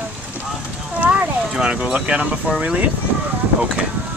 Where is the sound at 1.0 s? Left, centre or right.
Right.